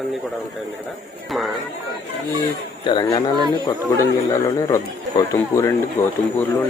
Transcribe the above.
అన్నీ కూడా ఉంటాయండి ఇక్కడ. ఇది తెలంగాణలోని కొత్తగూడెం జిల్లాలోని గౌతంపూర్ అండి. గౌతంపూర్లో.